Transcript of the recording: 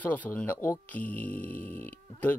そろそろね、大きい、